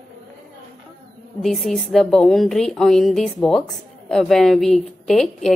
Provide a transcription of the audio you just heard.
This is the boundary in this box. When we take